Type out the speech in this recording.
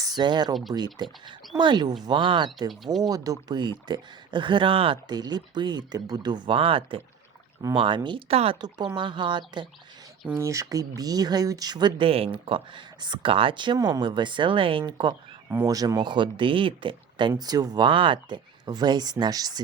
Все робити, малювати, воду пити, грати, ліпити, будувати, мамі й тату помагати. Ніжки бігають швиденько, скачемо ми веселенько, можемо ходити, танцювати. Весь наш